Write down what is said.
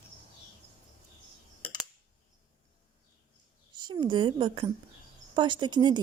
Şimdi bakın, baştakine değil.